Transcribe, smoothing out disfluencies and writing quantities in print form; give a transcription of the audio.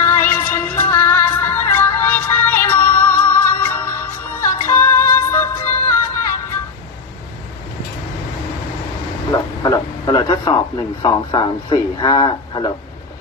ฉันมาซ่อนไว้ใต้หมอน เมื่อเธอซบหน้าแนบนอน ฮัลโหลฮัลโหลฮัลโหลทดสอบ1 2 3 4 5ฮัลโหล